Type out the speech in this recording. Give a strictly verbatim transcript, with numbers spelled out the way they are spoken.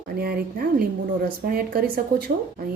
અને આ રીતના લીંબુનો રસ પણ એડ કરી શકો છો. અહીં.